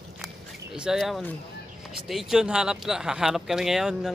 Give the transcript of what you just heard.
Isa yan. Stay tuned, hahanap kami ngayon ng